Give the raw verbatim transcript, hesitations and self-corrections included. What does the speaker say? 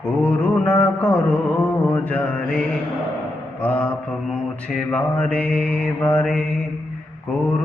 করুণা করো যারে, পাপ মোছে বারে বারে। করুণা।